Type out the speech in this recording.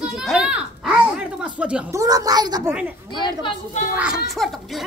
मार देबा सोझे हम। तोरा मार देबो। मार देबा। तोरा हम छोड़ देबो।